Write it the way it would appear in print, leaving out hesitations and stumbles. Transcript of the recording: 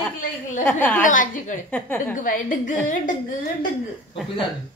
इकडं इकडं इकडं आजीकडे. डुग्ग बाई, डुग्ग डुग्ग डुग्ग. पप्पी झाली.